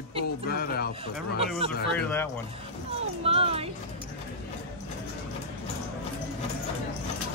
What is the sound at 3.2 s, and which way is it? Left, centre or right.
Speech, centre.